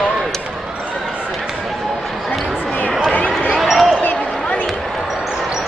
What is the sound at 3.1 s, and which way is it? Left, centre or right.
Basketball bounce, left.